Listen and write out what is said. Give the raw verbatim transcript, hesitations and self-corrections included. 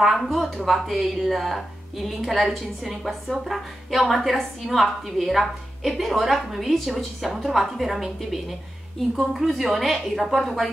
Vango, trovate il, il link alla recensione qua sopra, e ho un materassino Activera e per ora, come vi dicevo, ci siamo trovati veramente bene. In conclusione, il rapporto qualità